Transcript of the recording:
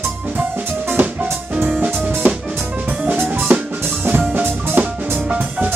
(no speech)